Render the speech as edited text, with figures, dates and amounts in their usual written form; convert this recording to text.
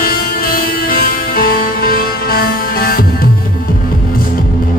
(no speech)